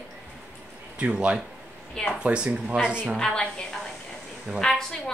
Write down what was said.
Do you like placing composites now? I like it. I like it. I do. I actually want.